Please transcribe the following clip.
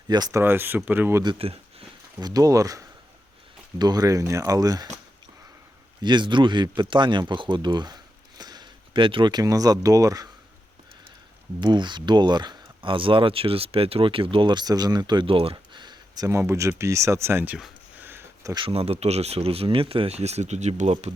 Я стараюсь все переводити в долар до гривні, але є друге питання, походу. 5 років назад долар був долар, а зараз через 5 років долар — це вже не той долар. Це, мабуть, вже 50 центів. Так що треба теж все розуміти. Якщо тоді була по